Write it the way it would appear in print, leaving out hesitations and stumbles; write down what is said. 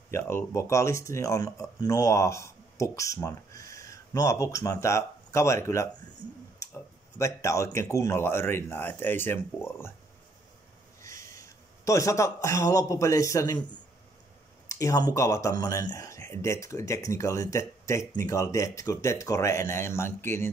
Ja vokalistini on Noah Buxman. Noah Buxman, tää kaveri kyllä vettää oikein kunnolla örinää, et ei sen puolelle. Toisaalta loppupeleissä niin ihan mukava tämmönen technical deathcore enemmänkin, niin.